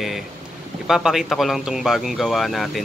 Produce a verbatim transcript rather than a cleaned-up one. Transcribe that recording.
Ipapakita ko lang tong bagong gawa natin.